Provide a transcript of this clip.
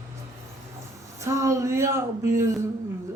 Sağlayabilirsiniz.